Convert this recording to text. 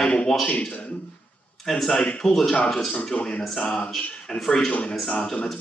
Were Washington and say, pull the charges from Julian Assange and free Julian Assange and let's